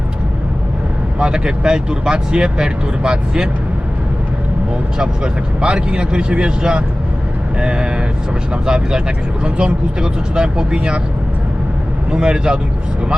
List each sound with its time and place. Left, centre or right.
1.2 s speech: centre
4.9 s speech: right
12.1 s speech: right